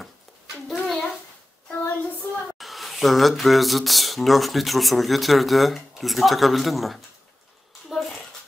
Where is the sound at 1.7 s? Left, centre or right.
Left.